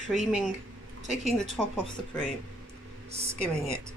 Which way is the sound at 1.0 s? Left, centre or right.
Right.